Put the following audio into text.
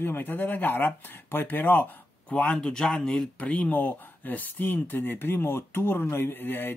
Prima metà della gara, poi però quando già nel primo stint, nel primo turno.